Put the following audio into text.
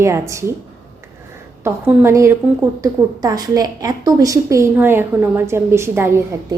আছি। তখন মানে এরকম করতে করতে আসলে এত বেশি পেইন হয় এখন আমার যে আমি বেশি দাঁড়িয়ে থাকতে।